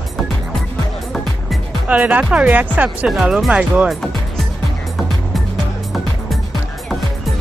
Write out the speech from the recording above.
Oh, that curry exceptional. Oh my God.